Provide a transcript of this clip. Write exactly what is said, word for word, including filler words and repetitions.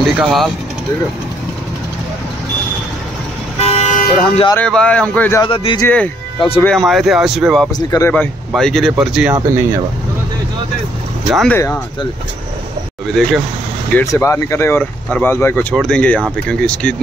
मंडी का हाल देख रहे हो। और हम जा रहे हैं भाई, हमको इजाज़त दीजिए। कल सुबह हम आए थे, आज सुबह वापस निकल रहे भाई। भाई के लिए पर्ची यहाँ पे नहीं है भाई, जान दे। हाँ चलिए, अभी देख रहे हो गेट से बाहर निकल रहे और अरबाज भाई को छोड़ देंगे यहाँ पे, क्योंकि इसकी।